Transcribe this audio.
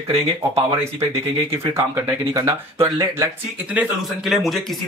करेंगे और power IC पे देखेंगे कि फिर काम करना है कि नहीं करना। तो let's see, इतने सोल्यूशन के लिए मुझे किसी